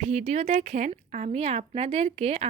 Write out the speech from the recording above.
Video দেখেন, আমি আপনাদেরকে।